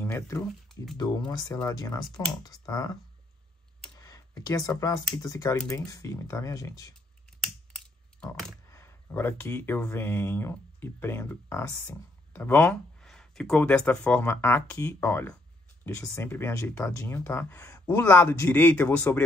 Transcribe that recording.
E dou uma seladinha nas pontas, tá? Aqui é só para as fitas ficarem bem firmes, tá, minha gente? Ó. Agora aqui eu venho e prendo assim, tá bom? Ficou desta forma aqui, olha. Deixa sempre bem ajeitadinho, tá? O lado direito eu vou sobre.